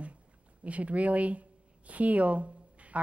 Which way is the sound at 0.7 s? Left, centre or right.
Right.